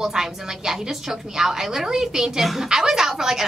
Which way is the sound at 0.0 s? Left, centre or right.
Centre.